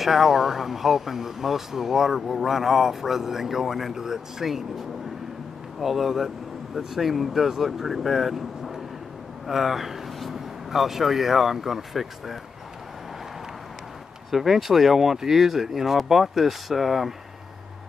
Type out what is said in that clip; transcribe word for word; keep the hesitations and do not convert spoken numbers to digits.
Shower, I'm hoping that most of the water will run off rather than going into that seam. Although that, that seam does look pretty bad. Uh, I'll show you how I'm gonna fix that. So eventually I want to use it. You know, I bought this um,